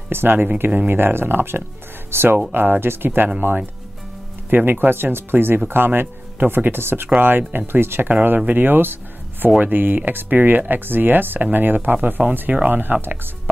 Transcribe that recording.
It's not even giving me that as an option. So just keep that in mind. If you have any questions, please leave a comment. Don't forget to subscribe, and please check out our other videos for the Xperia XZs and many other popular phones here on HowTechs.